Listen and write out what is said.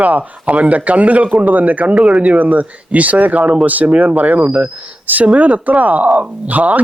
അവന്റെ കണ്ണുകൾ കൊണ്ട് തന്നെ കണ്ടു കഴിഞ്ഞുവെന്ന് ഈശോയെ കാണുമ്പോൾ ശിമയോൻ പറയുന്നുണ്ട്. ശിമയോൻ എത്ര ഭാഗ്യ.